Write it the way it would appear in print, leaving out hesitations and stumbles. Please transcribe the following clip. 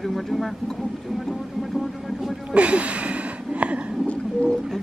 Doe maar, doe maar. Kom op, doe maar door, doe maar door, doe maar, doe maar, doe maar.